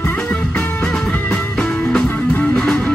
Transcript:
(no speech)